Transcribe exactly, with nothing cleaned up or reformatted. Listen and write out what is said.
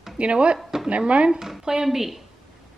You know what? Never mind. Plan B.